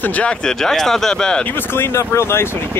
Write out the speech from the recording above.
Than Jack did. Jack's not that bad. He was cleaned up real nice when he